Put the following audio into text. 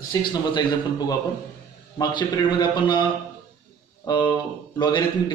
6 नंबरचा एक्झाम्पल बघू आपण. मागच्या पिरियडमध्ये आपण लॉगॅरिथमिक.